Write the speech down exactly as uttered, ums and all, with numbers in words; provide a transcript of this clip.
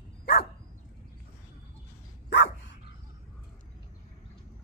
(no speech)